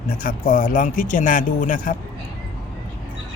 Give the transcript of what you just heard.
นะครับ ก็ลองพิจารณาดูนะครับ